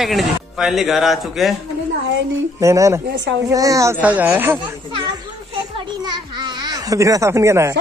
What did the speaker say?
Finally घर आ चुके हैं। नहीं ना ना आप सच आया बिना साबुन के नहाया।